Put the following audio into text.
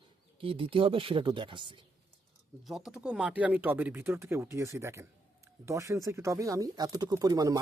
কি দিতে হবে সেটা একটু দেখাচ্ছি। যতটুকু মাটি আমি টবের ভিতর থেকে উঠিয়েছি দেখেন, 10 ইঞ্চি টবে আমি এতটুকু পরিমাণ।